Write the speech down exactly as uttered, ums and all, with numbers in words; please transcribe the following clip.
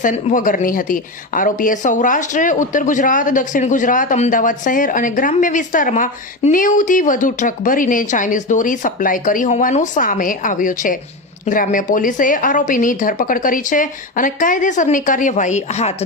વગરની હતી. આરોપીએ સૌરાષ્ટ્ર, ઉત્તર ગુજરાત, દક્ષિણ ગુજરાત, અમદાવાદ શહેર અને ગ્રામ્ય વિસ્તારમાં નેવુંથી વધુ ટ્રક ભરીને ચાઇનીઝ દોરી સપ્લાય કરી હોવાનું સામે આવ્યું છે. ગ્રામ્ય પોલીસે આરોપીની ધરપકડ કરી છે અને કાયદેસરની કાર્યવાહી હાથ.